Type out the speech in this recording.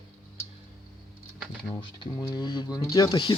Знову ж таки, мої улюблені. У тебя-то хит.